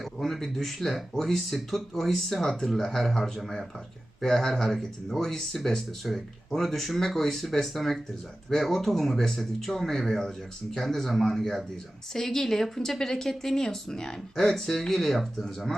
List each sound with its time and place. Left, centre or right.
0.0 s speech: centre